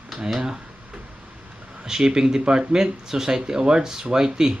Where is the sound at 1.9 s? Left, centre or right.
Right.